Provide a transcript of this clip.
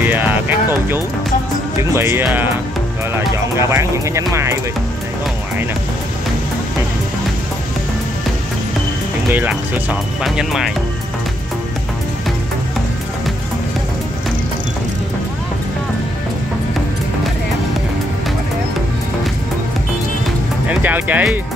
Thì các cô chú chuẩn bị gọi là dọn ra bán những cái nhánh mai quý vị. Đây có bà ngoại nè. Chuẩn bị lặt sửa soạn bán nhánh mai. Em chào chị.